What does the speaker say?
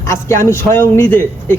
আজকে আমি স্বয়ং নিজে এই